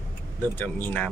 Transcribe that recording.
เริ่มจะมีน้ำ